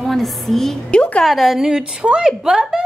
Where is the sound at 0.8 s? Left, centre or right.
Left.